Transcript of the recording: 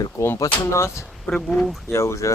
Компас у нас прибув, я вже.